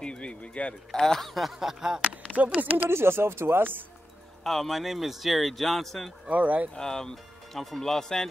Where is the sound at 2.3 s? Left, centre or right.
Right.